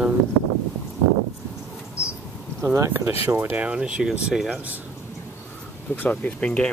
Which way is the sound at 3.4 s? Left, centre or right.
Right.